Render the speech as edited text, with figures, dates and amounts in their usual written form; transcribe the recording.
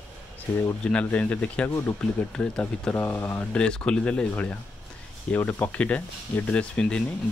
ସେ ଓରିଜିନାଲରେ ଏମିତି ଦେଖିବାକୁ, ଡୁପ୍ଲିକେଟ୍ରେ ତା ଭିତର ଡ୍ରେସ୍ ଖୋଲିଦେଲେ ଏଇଭଳିଆ। ଇଏ ଗୋଟେ ପକ୍ଷୀଟେ, ଇଏ ଡ୍ରେସ୍ ପିନ୍ଧିନି।